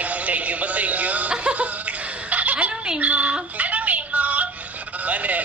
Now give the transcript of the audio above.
Thank you ba? Thank you. Anong name mo? Anong name mo? Manel.